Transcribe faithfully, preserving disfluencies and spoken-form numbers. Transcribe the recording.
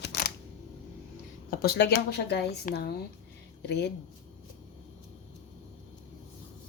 Tapos, lagyan ko siya guys ng red.